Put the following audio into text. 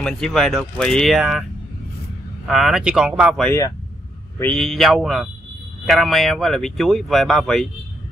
Mình chỉ về được vị nó chỉ còn có 3 vị à. Vị dâu nè, caramel với là vị chuối, về 3 vị.